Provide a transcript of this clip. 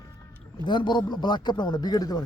দেন বড় black cup না, মানে বিঘে দিতে পারে।